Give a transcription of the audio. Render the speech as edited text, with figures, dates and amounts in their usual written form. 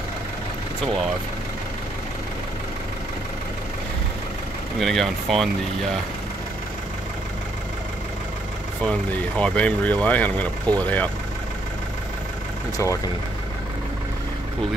It's alive. I'm going to go and find the high beam relay, and I'm going to pull it out until I can pull